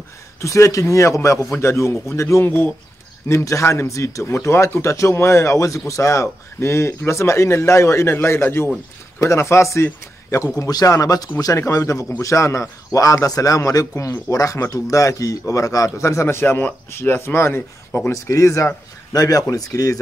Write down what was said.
Tusiweke nia kwamba ya kuvunja jungu. Kuvunja jungu ni mtihani mzito, moto wake utachomwa wewe, hauwezi kusahau. Ni tunasema inna lillahi wa inna ilaihi rajiun. Tupata nafasi ya kukumbushana, basi tukumbushane kama hivi tunavyokumbushana. Wa adha, salamu alaikum wa rahmatullahi wa barakatuh. Asante sana Sheikh Athmani kwa kunisikiliza na pia kunisikiliza.